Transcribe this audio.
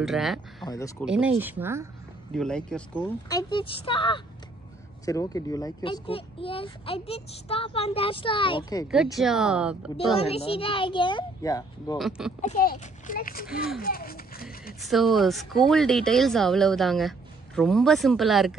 சொல்கிறேன். அவன் ஏதோ ஸ்கூல். என்ன Ishma? Do you like your school? I did stop. சரி, okay. Do you like your school? Yes, I did stop on that slide. Okay. Good job. Do you want to see that again? Yeah, go. Okay, let's see that again. So school details அவ்வளவுதாங்க. ரொம்ப சிம்பிளாக இருக்குது.